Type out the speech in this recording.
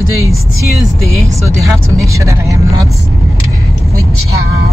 Today is Tuesday, so they have to make sure that I am not with child.